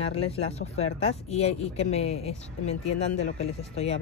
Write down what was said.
Las ofertas y que me entiendan de lo que les estoy hablando.